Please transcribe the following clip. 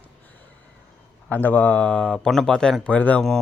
அந்த பொண்ணை பார்த்தா எனக்கு பரிதாபம்.